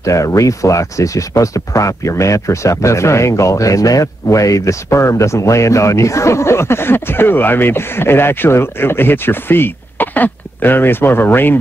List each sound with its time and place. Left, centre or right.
0.0 s speech: left